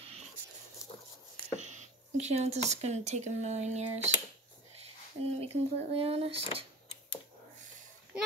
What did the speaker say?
You know, this is gonna take a million years. I'm gonna be completely honest.